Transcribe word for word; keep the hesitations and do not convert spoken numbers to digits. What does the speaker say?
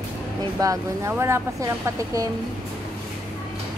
May bago na. Wala pa silang patikim.